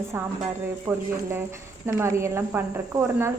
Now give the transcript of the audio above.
சாம்பார், பொரியல் இந்த மாதிரியெல்லாம் பண்ணுறக்கு ஒரு நாள்.